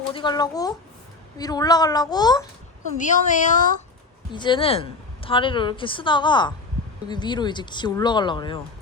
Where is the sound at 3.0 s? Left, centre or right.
Left.